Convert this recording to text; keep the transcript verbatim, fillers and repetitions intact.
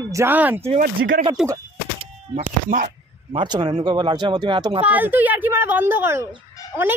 জান, তুমি আমার জিগার কাটটু মারছো কেন? এমনি করে লাগছে না, তুমি এত মারছো। ফালতু ইয়ার্কি মারা বন্ধ করো। অনেক।